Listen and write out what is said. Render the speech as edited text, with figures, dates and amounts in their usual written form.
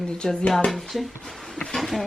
Diyeceğiz yarın için.